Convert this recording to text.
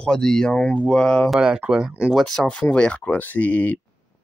3D, hein, on voit, voilà quoi, on voit que c'est un fond vert quoi, c'est.